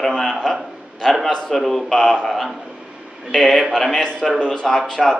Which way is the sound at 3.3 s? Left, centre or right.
Centre.